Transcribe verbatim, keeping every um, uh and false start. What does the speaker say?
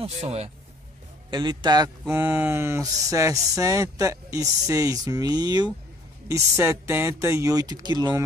Som é. Ele tá com sessenta e seis mil e setenta e oito quilômetros.